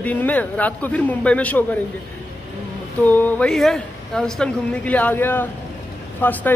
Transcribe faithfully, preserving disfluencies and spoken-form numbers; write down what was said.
दिन में, रात को फिर मुंबई में शो करेंगे। तो वही है, राजस्थान घूमने के लिए आ गया फर्स्ट टाइम।